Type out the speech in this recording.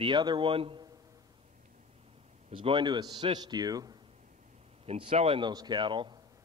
The other one was going to assist you in selling those cattle.